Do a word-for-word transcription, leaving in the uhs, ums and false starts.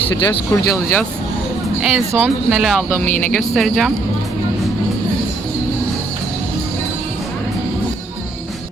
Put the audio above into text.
Kurcalayacağız. En son neler aldığımı yine göstereceğim.